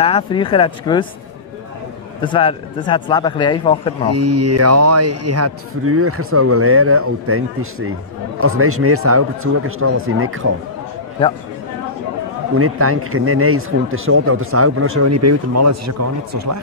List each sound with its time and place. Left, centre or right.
0.0 s speech: centre
2.2 s speech: centre
4.1 s a man's voice: right
12.5 s a man's voice: right